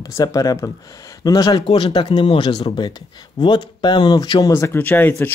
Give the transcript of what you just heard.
Все перебрано. Ну, на жаль, кожен так не може зробити. От, певно, в чому заключається.